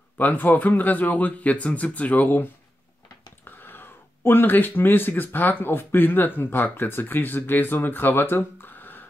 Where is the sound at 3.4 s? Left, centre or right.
Left.